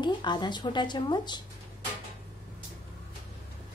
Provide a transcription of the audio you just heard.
आधा छोटा चम्मच।